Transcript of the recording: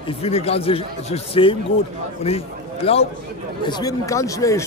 Ich finde das ganze System gut und ich glaube, es wird ein ganz schweres